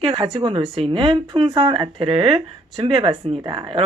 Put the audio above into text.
가지고 놀 수 있는 풍선 아트를 준비해 봤습니다.